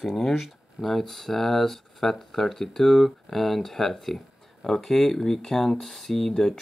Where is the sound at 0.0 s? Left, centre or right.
Centre.